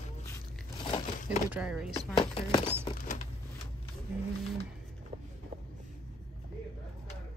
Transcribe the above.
Here are the dry erase markers.